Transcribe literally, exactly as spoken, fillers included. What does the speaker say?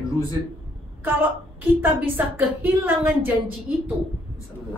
Lose it, Kalau kita bisa kehilangan janji itu, it's a